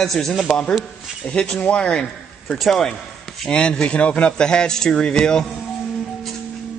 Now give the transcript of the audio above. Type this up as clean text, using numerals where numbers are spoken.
Sensors in the bumper, a hitch and wiring for towing, and we can open up the hatch to reveal.